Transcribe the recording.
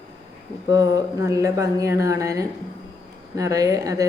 ഇപ്പോൾ നല്ല ഭംഗിയാണ് കാണാൻ. നിറയെ.